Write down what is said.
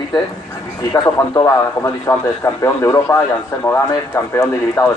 Y Caso Fantova, como he dicho antes, campeón de Europa, y Anselmo Gámez, campeón de ilimitado de